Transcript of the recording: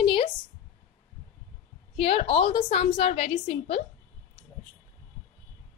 Is here all the sums are very simple.